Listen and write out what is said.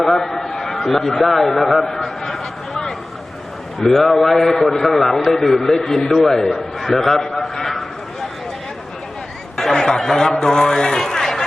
ครับหยิบได้นะครับ เหลือไว้ให้คนข้างหลังได้ดื่มได้กินด้วยนะครับ จำกัดนะครับโดย